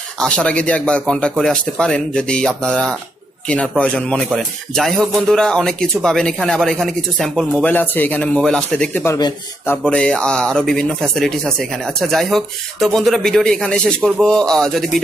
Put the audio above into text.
আসার আগে দিয়ে একবার কন্ট্যাক্ট করে আসতে পারেন যদি আপনারা কেনার প্রয়োজন মনে করেন। যাই হোক বন্ধুরা, অনেক কিছু পাবেন এখানে। আবার এখানে কিছু স্যাম্পল মোবাইল আছে, এখানে মোবাইল আসলে দেখতে পারবেন। তারপরে আরো বিভিন্ন ফ্যাসিলিটিস আছে এখানে। আচ্ছা যাই হোক, তো বন্ধুরা ভিডিওটি এখানে শেষ করব। যদি